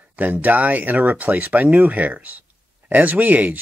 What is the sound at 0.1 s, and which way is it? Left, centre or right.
Speech, right.